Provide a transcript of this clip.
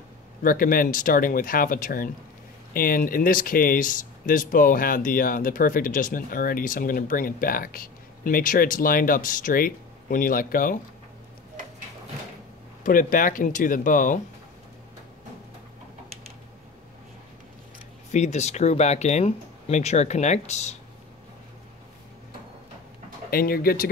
Recommend starting with half a turn. And in this case, this bow had the perfect adjustment already, so I'm going to bring it back. And make sure it's lined up straight when you let go. Put it back into the bow. Feed the screw back in. Make sure it connects. And you're good to go.